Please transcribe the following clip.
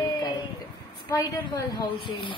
Correct. Spider వాళ్ళ house ఏంటి?